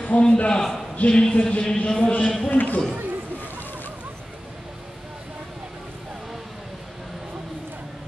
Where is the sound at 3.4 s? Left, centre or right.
Left.